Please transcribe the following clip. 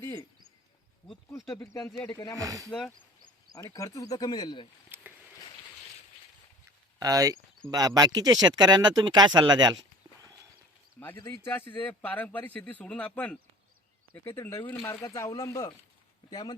उत्कृष्ट पीक त्यांचं या ठिकाणी आम्हाला दिसलं आणि खर्च सुद्धा कमी झालेला आहे. बाकीच्या शेतकऱ्यांना तुम्ही काय सल्ला द्याल? माझी तर इच्छा अशीच आहे, पारंपरिक शेती सोडून आपण काहीतरी नवीन मार्गाचा अवलंब त्यामध्ये.